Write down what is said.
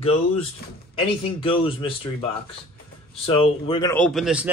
Anything Goes mystery box. So we're going to open this now.